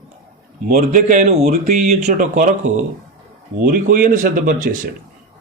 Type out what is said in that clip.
మొర్దెకైను ఉరి తీయించుట కొరకు ఉరికొయ్యను సిద్ధపరిచేశాడు.